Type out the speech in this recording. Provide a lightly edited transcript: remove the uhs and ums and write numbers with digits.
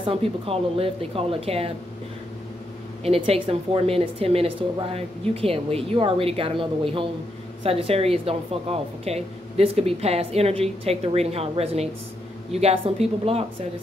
Some people call a Lyft, they call a cab, and it takes them 4 minutes, 10 minutes to arrive. You can't wait. You already got another way home. Sagittarius, don't fuck off, okay? This could be past energy. Take the reading how it resonates. You got some people blocked, Sagittarius.